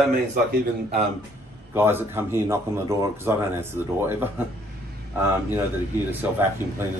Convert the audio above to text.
That means like even guys that come here, knock on the door, because I don't answer the door ever, you know, that are here to sell vacuum cleaners.